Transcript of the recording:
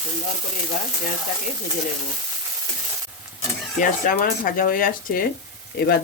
সুন্দর করে এবার পেঁয়াজটাকে ভেজে নেব। পেঁয়াজটা আমার ভাজা হয়ে আসছে। এবার।